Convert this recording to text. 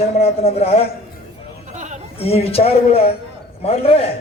ಏನ್ ಮಾಡತ್ತನಂದ್ರ ಈ ವಿಚಾರಗಳ ಮಾಡ್ರೆ.